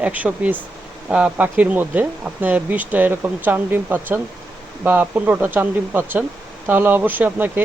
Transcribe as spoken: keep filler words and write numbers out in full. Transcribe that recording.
একশো পিস পাখির মধ্যে আপনি বিশটা এরকম চান ডিম পাচ্ছেন বা পনেরোটা চান ডিম পাচ্ছেন, তাহলে অবশ্যই আপনাকে।